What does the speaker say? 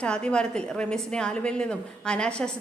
ആദ്യവാരത്തിൽ റമീസിനെ ആലുവയിൽ നിന്നും അനാശാസ്യ.